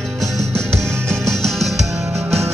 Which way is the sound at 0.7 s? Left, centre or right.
Right.